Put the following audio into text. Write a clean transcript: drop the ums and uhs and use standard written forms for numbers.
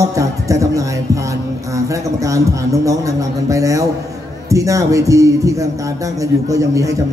อกจากจะจำหน่ายผ่านคณะกรรมการผ่านน้องๆนางรำกันไปแล้ว ที่หน้าเวทีที่คณะกรรมการนั่งกันอยู่ก็ยังมีให้จำ